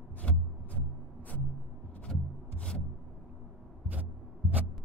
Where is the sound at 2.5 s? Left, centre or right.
Centre.